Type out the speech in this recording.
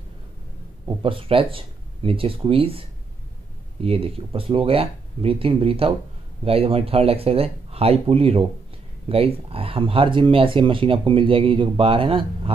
ऊपर स्ट्रेच, नीचे स्क्वीज। ये देखिए ऊपर स्लो हो गया, breathe in breathe out. Guys हमारी थर्ड एक्सरसाइज है हाई पुली रो। गाइज हम हर जिम में ऐसी मशीन आपको मिल जाएगी, जो बार है ना।